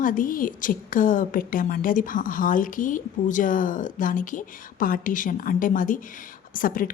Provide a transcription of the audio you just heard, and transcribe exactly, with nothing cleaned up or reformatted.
అది చెక్క పెట్టామండి. అది హాల్కి పూజ దానికి పార్టీషన్, అంటే మాది సపరేట్.